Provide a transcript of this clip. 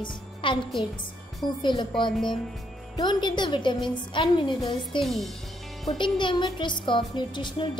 And kids who feel upon them don't get the vitamins and minerals they need, putting them at risk of nutritional.